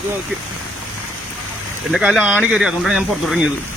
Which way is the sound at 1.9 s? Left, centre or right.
Centre.